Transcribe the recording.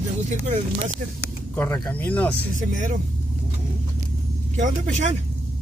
Le gusta ir con el máster. Correcaminos. Ese mero. ¿Qué onda, Pechán?